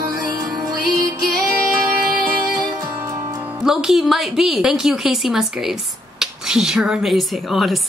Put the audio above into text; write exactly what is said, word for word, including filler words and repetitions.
Low-key might be. Thank you, Kacey Musgraves. You're amazing, honestly.